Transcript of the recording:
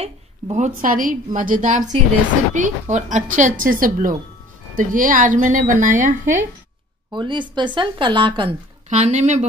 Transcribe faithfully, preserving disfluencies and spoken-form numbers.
बहुत सारी मज़ेदार सी रेसिपी और अच्छे अच्छे से ब्लॉग। तो ये आज मैंने बनाया है होली स्पेशल कलाकंद। खाने में।